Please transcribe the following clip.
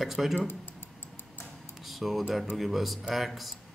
X by 2. So that will give us x.